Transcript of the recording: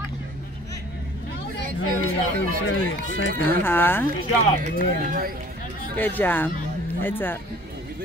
Oh, yeah, he threw it second. Uh-huh. Good job. Yeah. Good job. Heads up.